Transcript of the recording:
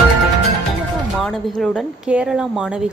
தமிழக மாணவிகளுடன் கேரளா மாணவிகள்.